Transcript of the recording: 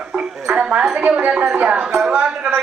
ஆனா மனத்துக்கே முடியாது. கருவாட்டு கடை.